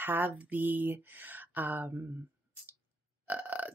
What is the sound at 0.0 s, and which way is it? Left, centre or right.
Speech, right.